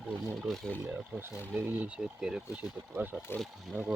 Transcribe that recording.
બહુ મોટો છે એટલે આખો સાલ લઈ જશે અત્યારે, પછી તો પાછા પડતા નાખો.